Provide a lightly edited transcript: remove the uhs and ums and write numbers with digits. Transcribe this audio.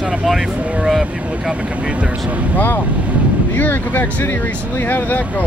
Ton of money for people to come and compete there. So. Wow. You were in Quebec City recently. How did that go?